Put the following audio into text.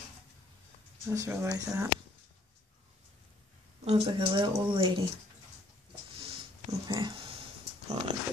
Just realized that. I look like a little old lady. Okay. Hold on.